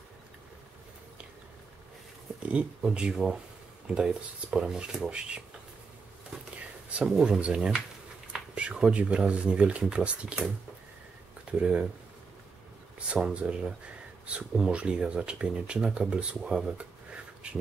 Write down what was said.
I o dziwo daje dosyć spore możliwości. Samo urządzenie przychodzi wraz z niewielkim plastikiem, który sądzę, że umożliwia zaczepienie czy na kabel słuchawek, czy